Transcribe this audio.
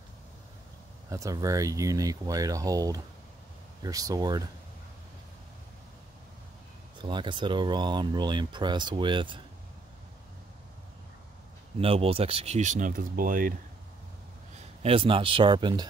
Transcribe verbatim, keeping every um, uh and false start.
That's a very unique way to hold your sword. So like I said, overall, I'm really impressed with Noble's execution of this blade. It's not sharpened.